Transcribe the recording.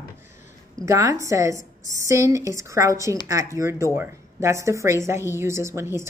God says sin is crouching at your door. That's the phrase that he uses when he's